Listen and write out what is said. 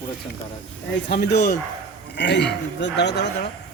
করেছেন তারা। এই সামিদুল, এই দাঁড়া দাঁড়া দাঁড়া।